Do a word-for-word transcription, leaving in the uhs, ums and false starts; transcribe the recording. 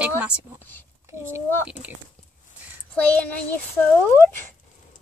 Big massive one. What? Playing on your phone.